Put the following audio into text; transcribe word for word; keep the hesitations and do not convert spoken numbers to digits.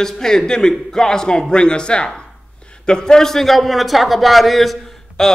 This pandemic, God's gonna bring us out. The first thing I wanna talk about is uh,